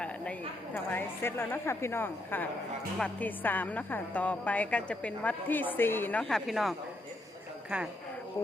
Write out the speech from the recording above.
ได้ถวายเสร็จแล้วเนาะค่ะพี่น้องค่ะ วัดที่3เนาะค่ะต่อไปก็จะเป็นวัดที่4เนาะค่ะพี่น้อง ค่ะ